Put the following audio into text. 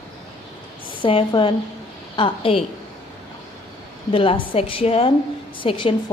7, 8. The last section, section